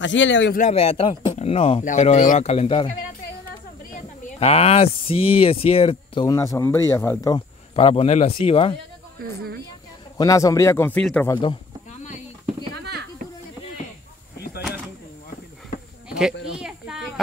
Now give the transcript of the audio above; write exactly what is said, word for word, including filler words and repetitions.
Así le voy a inflar de atrás. No, pero va a calentar. Ah, sí, es cierto. Una sombrilla faltó. Para ponerlo así, ¿va? Uh-huh. Una sombrilla con filtro faltó. ¿Qué?